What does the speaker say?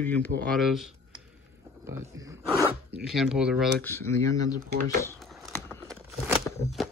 You can pull autos, but you can pull the relics and the Young Guns, of course.